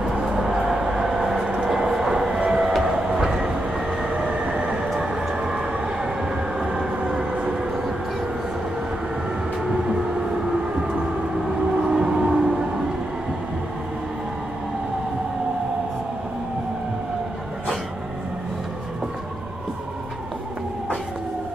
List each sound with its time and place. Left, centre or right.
0.0 s vehicle: centre
1.5 s train: centre
4.3 s train: right
4.9 s train: centre
11.8 s train: right